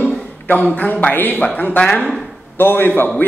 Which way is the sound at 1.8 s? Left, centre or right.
Left.